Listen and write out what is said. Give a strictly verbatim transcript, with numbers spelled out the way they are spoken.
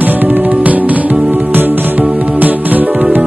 (no speech)